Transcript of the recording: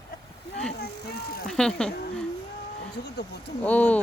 저것도 보통. 오.